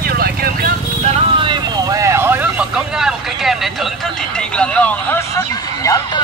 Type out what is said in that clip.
Nhiều loại kem khác, ta nói mùa hè oi ức mà có ngay một cái kem để thưởng thức thì thiệt là ngon hết sức. Nhắm.